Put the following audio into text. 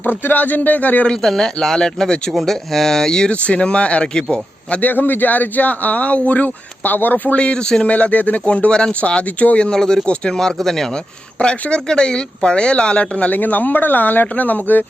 പൃഥ്വിരാജിന്റെ കരിയറിൽ തന്നെ ലാലേട്ടനെ വെച്ചുകൊണ്ട് ഈ ഒരു സിനിമ ഇറക്കിയപ്പോൾ അദ്ദേഹം വിചാരിച്ച ആ ഒരു പവർഫുൾ ഈ ഒരു സിനിമയിൽ അദ്ദേഹത്തിന് കൊണ്ടുവരാൻ സാധിച്ചോ എന്നുള്ളതൊരു ക്വസ്റ്റ്യൻ മാർക്ക് തന്നെയാണ്. പ്രേക്ഷകർക്കിടയിൽ പഴയ ലാലേട്ടൻ അല്ലെങ്കിൽ നമ്മുടെ ലാലേട്ടനെ നമുക്ക്